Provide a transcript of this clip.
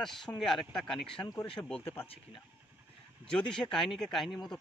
সঙ্গে আরেকটা কানেকশান করে সে বলতে পারছে কিনা। যদি সে কাহিনীকে কাহিনীর মতো।